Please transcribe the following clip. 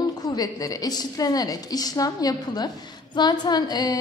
Kuvvetleri eşitlenerek işlem yapılır. Zaten